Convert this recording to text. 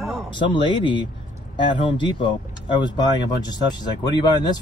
Some lady at Home Depot, I was buying a bunch of stuff. She's like, what are you buying this